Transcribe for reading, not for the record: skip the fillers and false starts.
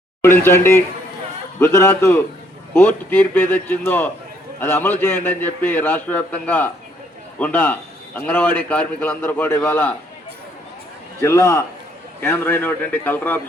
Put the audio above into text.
Gujarat court తీర్పు ఏదొచ్చిందో అది అమలు చేయండి అని చెప్పి రాష్ట్ర వ్యాప్తంగా ఉన్న అంగన్వాడీ కార్మికులందరూ కూడా ఇవాళ జిల్లా కేంద్రమైనటువంటి కలెక్టర్ ఆఫీస్.